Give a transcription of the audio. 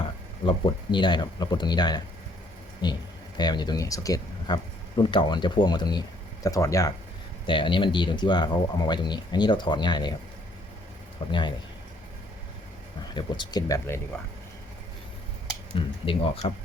เราปลดนี่ได้ครับ เราปลดตรงนี้ได้นะ นี่แพรมันอยู่ตรงนี้ซ็อกเก็ตนะครับ รุ่นเก่ามันจะพ่วงมาตรงนี้ จะถอดยาก แต่อันนี้มันดีตรงที่ว่าเขาเอามาไว้ตรงนี้ อันนี้เราถอดง่ายเลยครับ ถอดง่ายเลย เดี๋ยวปลดซ็อกเก็ตแบตเลยดีกว่า ดึงออกครับ